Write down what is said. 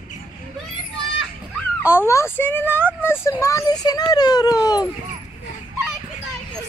Allah seni ne yapmasın? Ben de seni arıyorum.